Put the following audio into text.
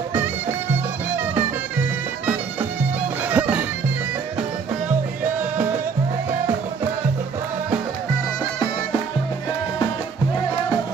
(no speech)